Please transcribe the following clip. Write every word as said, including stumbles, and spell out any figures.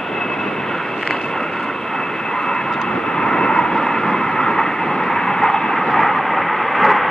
(no speech)